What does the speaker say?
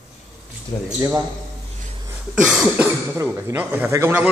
Lleva. No se preocupe, si no, os acerca una bolsa.